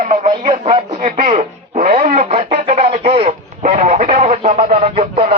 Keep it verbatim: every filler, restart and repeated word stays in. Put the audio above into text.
వైఎస్ఆర్సీపీ లోన్లు కట్టించడానికి నేను ఒకటే ఒకటి సమాధానం చెప్తున్నా.